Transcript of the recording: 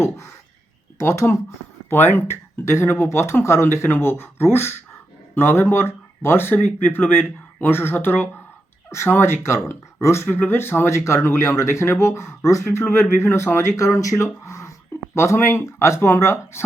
প্রথম পয়েন্ট দেখে নেব, প্রথম কারণ দেখে নেব, রুশ নভেম্বর বলশেভিক বিপ্লবের 1917 সামাজিক কারণ। রুশ বিপ্লবের সামাজিক কারণগুলি আমরা দেখে নেব। রুশ বিপ্লবের বিভিন্ন সামাজিক কারণ ছিল। প্রথমেই আসবো আমরা।